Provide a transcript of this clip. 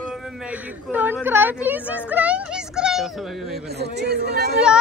Don't cry please, he's crying, he's crying.